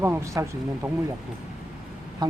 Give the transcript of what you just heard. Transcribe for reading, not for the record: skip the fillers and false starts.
처방 없이 살 수 있는 동물약국.